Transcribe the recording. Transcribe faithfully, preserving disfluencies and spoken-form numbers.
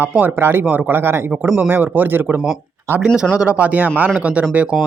அப்போ ஒரு பிராடி, இவன் ஒரு கொலகாரன், இவன் குடும்பமே ஒரு போர்ஜர் குடும்பம் அப்படின்னு சொன்னதோட பார்த்தீங்கன்னா மாறனுக்கு வந்து ரொம்ப கோவம்.